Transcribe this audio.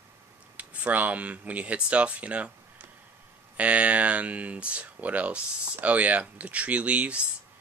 from when you hit stuff, you know. And what else? Oh yeah, the tree leaves.